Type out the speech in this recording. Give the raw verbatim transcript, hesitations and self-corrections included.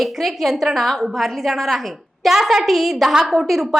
देखरेख यंत्रणा उभारली जाणार आहे. त्यासाठी दहा कोटी रुपये.